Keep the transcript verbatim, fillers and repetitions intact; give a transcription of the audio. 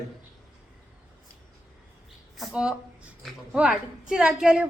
അപ്പോ ഓ അടിച്ചിതാക്കിയാല്.